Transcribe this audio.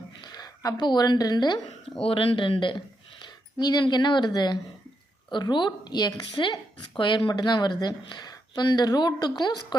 அப்போ ஒரு ரெண்டு ரெண்டு, ஒரு ரெண்டு ரெண்டு. மீதி நமக்கு என்ன வருது? Root x square மட்டும்தான் வருது. இப்போ இந்த ரூட்டுக்கும் ஸ்கொயர்.